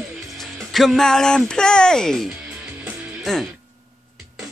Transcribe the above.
Come out and play.